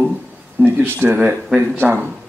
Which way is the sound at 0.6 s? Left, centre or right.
Right.